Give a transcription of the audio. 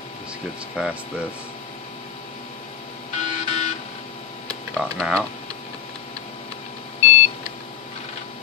Just gets past this. About now.